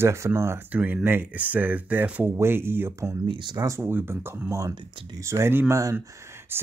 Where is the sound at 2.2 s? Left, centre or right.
Right.